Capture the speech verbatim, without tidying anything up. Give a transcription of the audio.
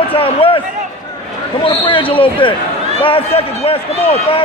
Time, Wes. Come on the bridge a little bit. Five seconds, Wes. Come on. Five.